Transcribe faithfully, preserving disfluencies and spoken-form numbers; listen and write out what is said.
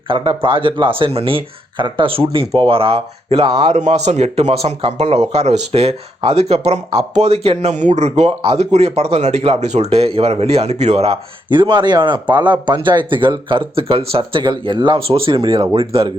கரெக்டாக ப்ராஜெக்டில் அசைன் பண்ணி கரெக்டாக ஷூட்டிங் போவாரா, இல்லை ஆறு மாதம் எட்டு மாதம் கம்பெனியில் உட்கார வச்சுட்டு அதுக்கப்புறம் அப்போதைக்கு என்ன மூடு இருக்கோ அதுக்குரிய படத்தில் நடிக்கலாம் அப்படின்னு சொல்லிட்டு இவரை வெளியே அனுப்பிடுவாரா? இது மாதிரியான பல பஞ்சாயத்துகள், கருத்துக்கள், சர்ச்சைகள் எல்லாம் சோசியல் மீடியாவில் ஓடிட்டு தான் இருக்குது.